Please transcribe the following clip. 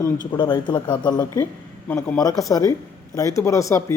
నుంచి కూడా రైతుల ఖాతాల్లోకి మనకు మరొకసారి రైతు భరోసా.